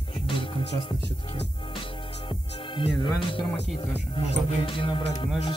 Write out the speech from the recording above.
Чуть более контрастно все-таки. Не, давай на хромакей тоже, чтобы Ну, ладно. единообразие. У нас же.